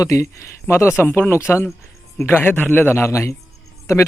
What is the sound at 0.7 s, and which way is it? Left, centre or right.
Speech, left.